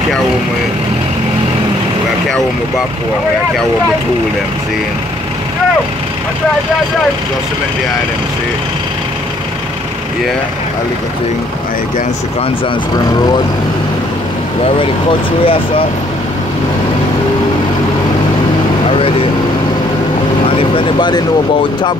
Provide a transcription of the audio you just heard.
Carry home we carry home my backhoe, we carry home my tool them, see. So, just to make the item, see. Yeah, a little thing. And you can see Constant Spring Road. We already cut through here, sir. Already. And if anybody know about Tab